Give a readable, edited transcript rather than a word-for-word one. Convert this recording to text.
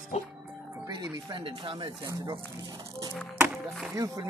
But Billy, my friend in Tom Ed, sent it up to me. That's a beautiful.